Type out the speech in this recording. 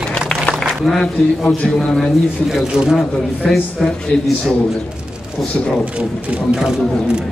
Oggi è una magnifica giornata di festa e di sole, forse troppo perché fa un caldo terribile.